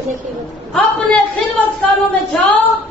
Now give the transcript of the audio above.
अपने खिलवत खानों में जाओ।